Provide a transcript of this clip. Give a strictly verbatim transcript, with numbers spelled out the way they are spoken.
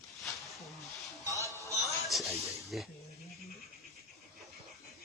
ഛ, അയ്യയ്യേ.